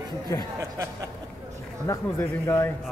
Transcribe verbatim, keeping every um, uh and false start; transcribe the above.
כן. אנחנו זאבים גיא.